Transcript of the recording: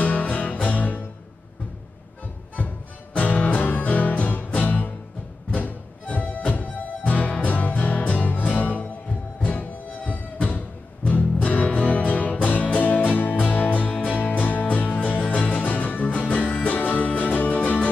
(no speech)